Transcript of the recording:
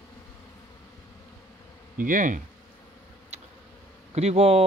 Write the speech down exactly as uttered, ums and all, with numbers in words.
이게 그리고.